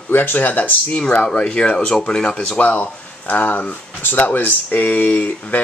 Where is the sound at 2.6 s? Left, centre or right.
Left.